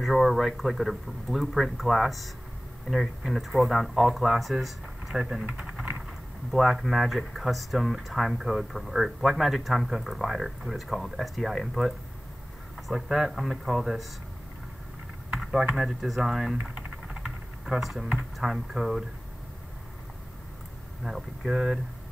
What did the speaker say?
Drawer, right click, go to Blueprint class, and you're going to twirl down all classes, type in Blackmagic Custom Timecode, or Blackmagic Timecode Provider, is what it's called, SDI input. Select that. I'm going to call this Blackmagic Design Custom Timecode. That'll be good.